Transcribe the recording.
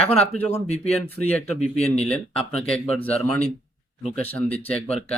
এখন আপনি যখন ভিপিএন ফ্রি একটা ভিপিএন নিলেন, আপনাকে একবার জার্মানি লোকেশন দিচ্ছে, একবার